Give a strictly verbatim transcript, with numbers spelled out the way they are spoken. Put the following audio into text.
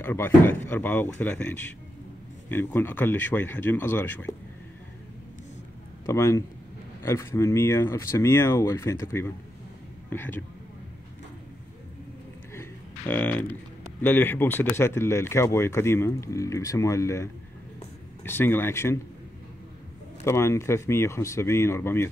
أربعة ثلاثة أربعة وثلاثة إنش، يعني بيكون أقل شوي الحجم، أصغر شوي. طبعا ألف وثمانمية، ألف وتسعمية وألفين تقريبا الحجم. آه للي بيحبوا مسدسات الكاوبوي القديمة اللي بيسموها ال single action، طبعا ثلاثمية وخمسة وسبعين وأربعمية.